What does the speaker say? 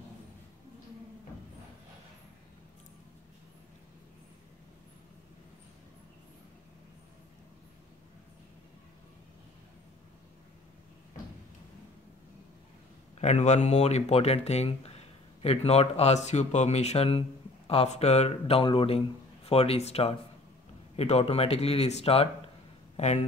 And one more important thing, it not asks you permission after downloading for restart. It automatically restart and